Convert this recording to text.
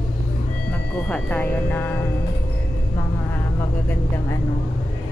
Magkuha tayo ng mga magagandang ano.